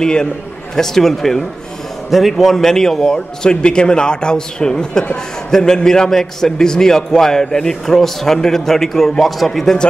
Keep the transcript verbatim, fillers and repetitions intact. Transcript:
An festival film. Then it won many awards, so it became an art house film. Then when Miramax and Disney acquired and it crossed one hundred thirty crore box office, then